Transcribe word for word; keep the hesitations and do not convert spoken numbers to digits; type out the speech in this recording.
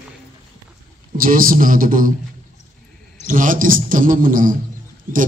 జేసునాథుడు రాతి స్తంభమున.